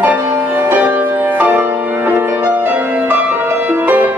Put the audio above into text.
(no speech)